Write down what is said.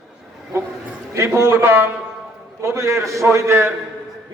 টিপু এবং কবিরের শহীদের।